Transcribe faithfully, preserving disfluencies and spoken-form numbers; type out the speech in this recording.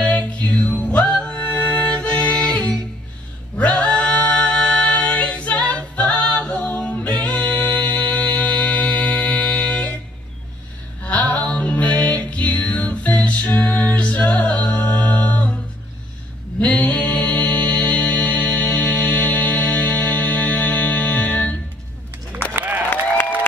Make you worthy. Rise and follow me. I'll make you fishers of men.